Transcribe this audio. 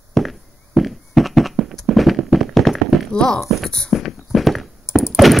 Locked.